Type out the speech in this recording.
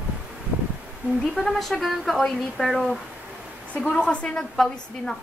Hindi pa naman siya ganun ka-oily, pero siguro kasi nagpawis din ako.